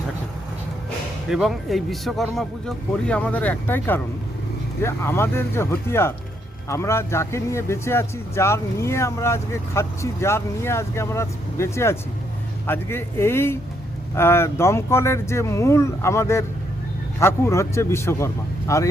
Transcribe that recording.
থাকে। এবং এই বিশ্বকর্মা পুজো করি আমাদের একটাই কারণ যে আমাদের যে হতিয়ার, আমরা যাকে নিয়ে বেঁচে আছি, যার নিয়ে আমরা আজকে খাচ্ছি, যার নিয়ে আজকে আমরা বেঁচে আছি, আজকে এই দমকলের যে মূল আমাদের ঠাকুর হচ্ছে বিশ্বকর্মা। আর।